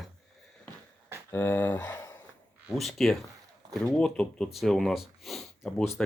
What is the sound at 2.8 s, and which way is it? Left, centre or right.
Speech, centre.